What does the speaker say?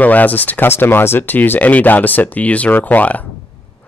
Allows us to customize it to use any dataset the user require.